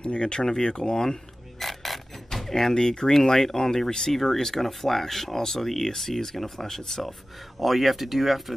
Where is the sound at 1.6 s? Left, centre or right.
Centre.